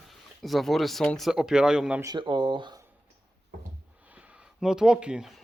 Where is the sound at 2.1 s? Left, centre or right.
Right.